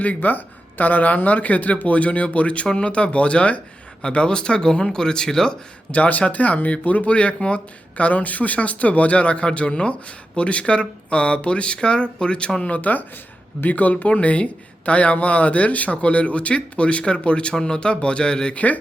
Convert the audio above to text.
লিখবা, তারা রান্নার ক্ষেত্রে প্রয়োজনীয় পরিচ্ছন্নতা বজায় ব্যবস্থা গ্রহণ করেছিল, যার সাথে আমি পুরোপুরি একমত, কারণ সুস্বাস্থ্য বজায় রাখার জন্য পরিষ্কার পরিচ্ছন্নতা বিকল্প নেই। তাই আমাদের সকলের উচিত পরিষ্কার পরিচ্ছন্নতা বজায় রেখে।